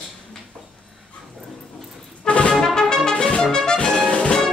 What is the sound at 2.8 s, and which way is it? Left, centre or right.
Trumpet, centre.